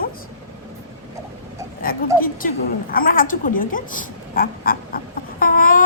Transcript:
এখন কিচ্ছু করুন, আমরা হাঁচু করি, ওকে?